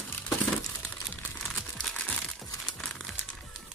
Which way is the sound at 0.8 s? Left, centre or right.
Centre.